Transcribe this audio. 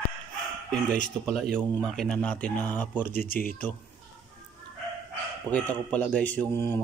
Yun guys, ito pala yung makina natin na 4GG ito. Pakita ko pala guys yung